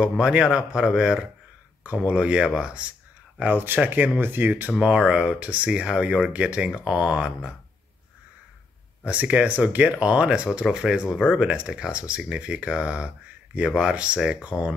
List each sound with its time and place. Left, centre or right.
0.0 s speech: centre
1.8 s speech: right
2.1 s speech: centre
3.4 s speech: right
4.7 s speech: centre
9.0 s speech: right